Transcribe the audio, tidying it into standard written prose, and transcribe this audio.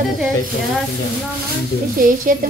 Cái gì sẽ.